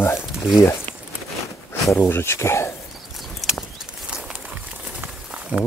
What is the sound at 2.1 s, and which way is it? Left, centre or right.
Speech, left.